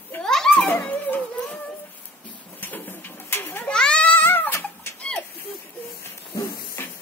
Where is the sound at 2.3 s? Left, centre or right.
Left.